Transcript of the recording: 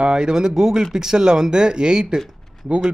இது வந்து கூகுள் பிக்சலில் வந்து 8 கூகுள்.